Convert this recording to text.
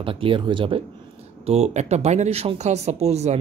Clear হয়ে যাবে। তো একটা বাইনারি সংখ্যা সাপোজ।